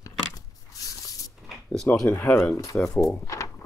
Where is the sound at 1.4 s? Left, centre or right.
Centre.